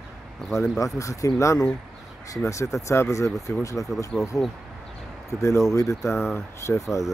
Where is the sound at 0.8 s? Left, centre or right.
Left.